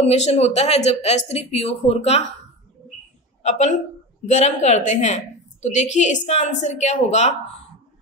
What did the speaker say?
Formation होता है जब H3PO4 का अपन गर्म करते हैं। तो देखिए इसका आंसर क्या होगा?